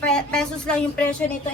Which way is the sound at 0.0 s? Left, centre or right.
Centre.